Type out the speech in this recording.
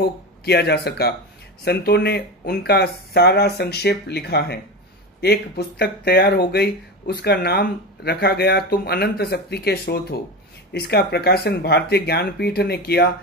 किया जा सका। संतों ने उनका सारा संक्षेप लिखा है। एक पुस्तक तैयार हो गई, उसका नाम रखा गया तुम अनंत शक्ति के स्रोत हो। इसका प्रकाशन भारतीय ज्ञानपीठ ने किया।